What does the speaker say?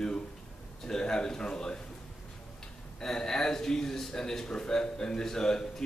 Do to have eternal life? And as Jesus and this